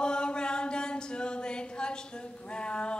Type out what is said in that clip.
Around until they touch the ground.